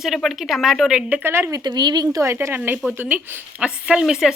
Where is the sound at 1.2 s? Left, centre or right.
Right.